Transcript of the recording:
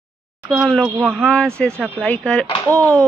तो हम लोग वहाँ से सप्लाई कर, ओ।